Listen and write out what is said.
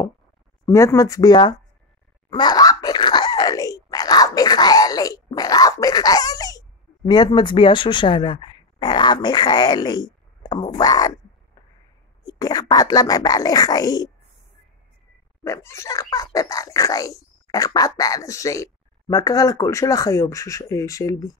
מי את מצביעה? מרב מיכאלי, מרב מיכאלי, מרב מיכאלי. מי את מצביעה, שושנה? מרב מיכאלי, כמובן. כי אכפת לה מבעלי חיים. ומי שאכפת מבעלי חיים, אכפת מאנשים. מה קרה לקול שלך היום, שלבי?